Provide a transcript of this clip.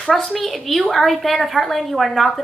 Trust me, if you are a fan of Heartland, you are not going